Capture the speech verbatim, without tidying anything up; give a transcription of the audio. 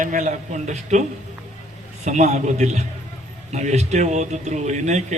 ಮೇಲೆ ಹಾಕ್ಕೊಂಡಷ್ಟು ಸಮ ಆಗೋದಿಲ್ಲ. ನಾವು ಎಷ್ಟೇ ಓದಿದ್ರು, ಏನೇ.